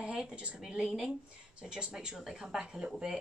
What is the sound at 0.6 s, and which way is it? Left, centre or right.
Speech, centre.